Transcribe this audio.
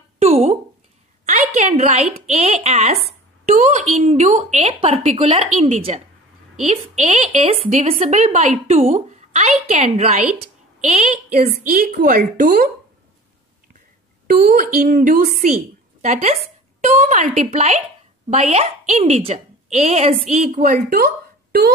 2, I can write a as 2 into a particular integer. If a is divisible by 2, I can write a is equal to 2 into c. That is 2 multiplied by an integer. A is equal to 2.